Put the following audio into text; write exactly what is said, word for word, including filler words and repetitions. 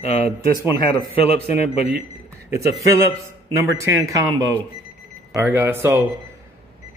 Uh, this one had a Phillips in it, but you, it's a Phillips number ten combo. All right, guys, so